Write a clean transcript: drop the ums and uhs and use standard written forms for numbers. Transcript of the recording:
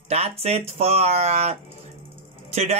That's it for today.